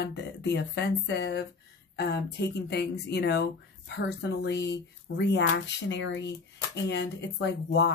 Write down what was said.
The offensive, taking things, you know, personally, reactionary. And it's like, why?